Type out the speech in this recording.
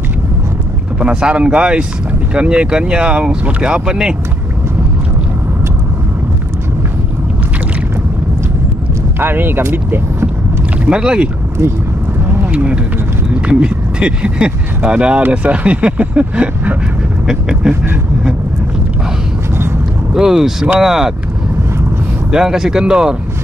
Kita penasaran guys, ikannya seperti apa nih? Anu ini ikan bitte. Narik lagi? Iya. Oh, iya, ada ikan bitte. Ada saja. Terus semangat. Jangan kasih kendor.